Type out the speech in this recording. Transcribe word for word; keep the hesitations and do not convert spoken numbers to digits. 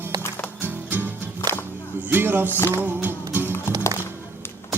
Віра в сон.